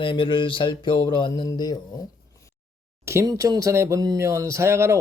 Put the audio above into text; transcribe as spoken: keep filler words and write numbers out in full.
묘를 살펴보러 왔는데요. 김충선의 본명은 사야가로.